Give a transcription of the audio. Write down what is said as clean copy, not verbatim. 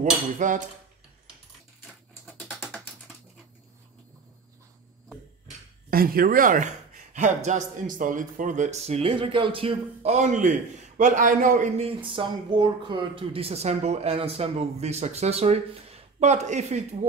Work with that. And here we are. I have just installed it for the cylindrical tube only. Well, I know it needs some work to disassemble and assemble this accessory, but if it